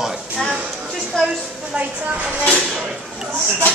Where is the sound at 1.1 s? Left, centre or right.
Centre.